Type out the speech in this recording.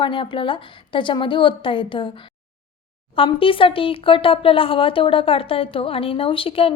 पाणी आपल्याला त्याच्यामध्ये ओतता येतं. आमटीसाठी कट आपल्याला हवा तेवढा काढता येतो आणि नवशिक्यांनी.